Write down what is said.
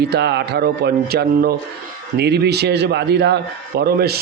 Gita 18:55। নির্বিশেষবাদীরা Parameshwar.